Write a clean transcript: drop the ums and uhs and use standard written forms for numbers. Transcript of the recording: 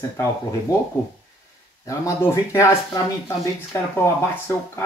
Centavos pro reboco. Ela mandou R$ 20 para mim também, disse que era para eu abastecer o carro.